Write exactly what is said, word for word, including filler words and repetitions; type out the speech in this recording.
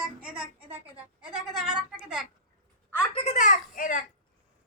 এ দেখ, এ দেখ, এ দেখ, এ দেখ, এ দেখ, আর একটাকে দেখ, আর একটাকে দেখ, এ দেখ।